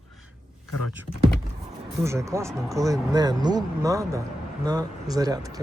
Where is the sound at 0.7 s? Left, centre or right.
Left.